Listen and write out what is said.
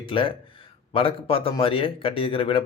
வீட்டில் வடக்கு பார்த்த மாதிரியே கட்டியிருக்கிற வீடை.